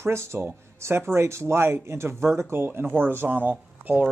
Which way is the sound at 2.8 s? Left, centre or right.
Right.